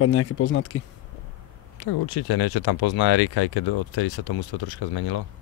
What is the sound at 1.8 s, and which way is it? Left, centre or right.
Speech, left.